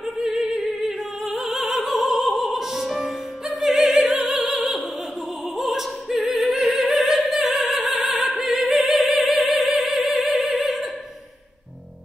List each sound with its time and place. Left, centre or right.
0.0 s music: centre
0.7 s opera: centre